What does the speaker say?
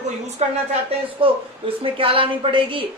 को यूज करना चाहते हैं इसको, तो इसमें क्या लानी पड़ेगी?